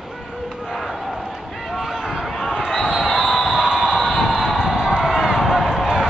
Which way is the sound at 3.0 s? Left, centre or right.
Centre.